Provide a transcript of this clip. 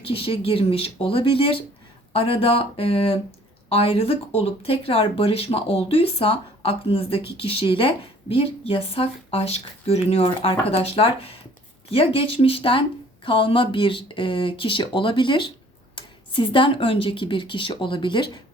Kişi girmiş olabilir. Arada ayrılık olup tekrar barışma olduysa aklınızdaki kişiyle bir yasak aşk görünüyor arkadaşlar. Ya geçmişten kalma bir kişi olabilir, sizden önceki bir kişi olabilir.